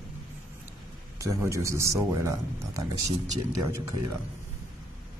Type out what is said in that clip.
最后就是收尾了，把那个线剪掉就可以了。